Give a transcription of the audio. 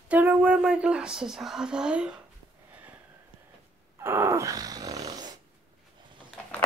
Don't know where my glasses are though. Oh.